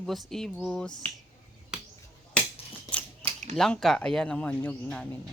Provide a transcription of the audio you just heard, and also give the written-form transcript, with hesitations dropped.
Ibos-ibos. Langka, ayan ang mga nyug namin.